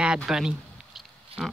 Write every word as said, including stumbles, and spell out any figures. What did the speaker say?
Mad Bunny.